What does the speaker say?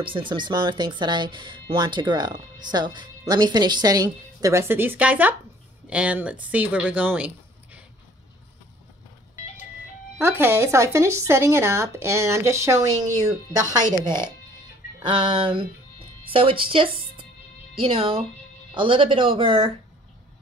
And some smaller things that I want to grow. So let me finish setting the rest of these guys up and let's see where we're going. Okay, so I finished setting it up and I'm just showing you the height of it. So it's just, you know, a little bit over